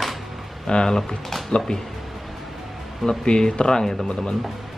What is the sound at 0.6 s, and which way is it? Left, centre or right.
Speech, left.